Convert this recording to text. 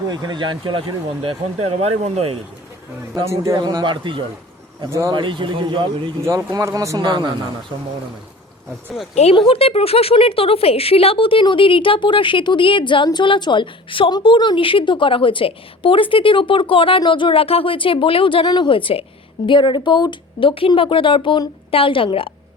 এখানে যান চলাচলই বন্ধ, এখন তো একেবারেই বন্ধ হয়ে গেছে। মোটামুটি এখন বাড়তি জল, এখন বাড়িয়ে চলেছে জল। জল কমার কোনো সম্ভাবনা? না না না, সম্ভাবনা নাই। এই মুহূর্তে প্রশাসনের তরফে শিলাবতী নদীর ইটাপোড়া সেতু দিয়ে যান চলাচল সম্পূর্ণ নিষিদ্ধ করা হয়েছে। পরিস্থিতির ওপর কড়া নজর রাখা হয়েছে বলেও জানানো হয়েছে। ব্যুরো রিপোর্ট, দক্ষিণ বাঁকুড়া দর্পণ, তালডাংরা।